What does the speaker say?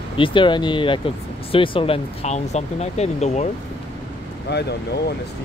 Is there any like a Switzerland town, something like that, in the world? I don't know, honestly.